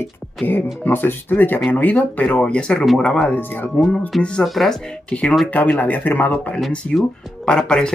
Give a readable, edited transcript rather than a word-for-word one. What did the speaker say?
Que no sé si ustedes ya habían oído, pero ya se rumoraba desde algunos meses atrás que Henry Cavill había firmado para el MCU para aparecer.